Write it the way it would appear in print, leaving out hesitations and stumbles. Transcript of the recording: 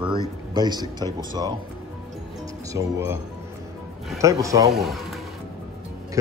Very basic table saw. So the table saw will